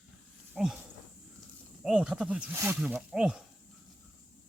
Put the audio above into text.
답답해서 죽을 것 같아요, 막.